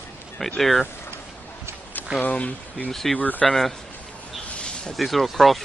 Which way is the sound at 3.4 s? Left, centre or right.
Centre.